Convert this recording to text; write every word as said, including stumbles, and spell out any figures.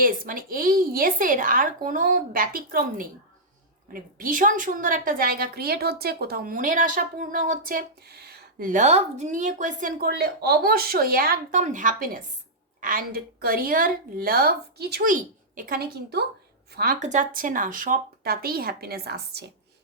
Yes, মানে এই ইয়েসের আর কোনো ব্যতিক্রম নেই। মানে ভীষণ সুন্দর একটা জায়গা ক্রিয়েট হচ্ছে, কোথাও মনের আশা পূর্ণ হচ্ছে। লাভ নিয়ে কোয়েশ্চেন করলে অবশ্যই একদম happiness and career, লাভ কিছুই এখানে কিন্তু ফাঁক যাচ্ছে না, সবটাতেই হ্যাপিনেস আসছে।